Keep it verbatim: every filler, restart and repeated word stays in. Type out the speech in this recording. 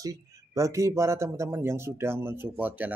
Bagi para teman-teman yang sudah mensupport channel.